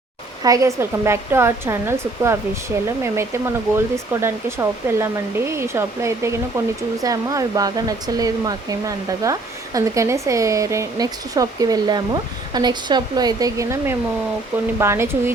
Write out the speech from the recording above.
Hi guys, welcome back to our channel Sukku official. మేమైతే మన gold తీసుకోవడానికి shop వెళ్ళామండి. ఈ షాప్లో అయితే గిన కొన్ని చూసాము, అవి బాగా నచ్చలేదు మాకేమీ అంతగా. అందుకనే నెక్స్ట్ షాప్కి వెళ్ళాము. ఆ నెక్స్ట్ షాప్లో అయితే గిన మేము కొన్ని బాగానే.